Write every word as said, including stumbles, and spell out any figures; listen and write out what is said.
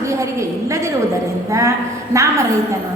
ಶ್ರೀಹರಿಗೆ ಇಲ್ಲದಿರುವುದರಿಂದ ನಾಮರಹಿತನು.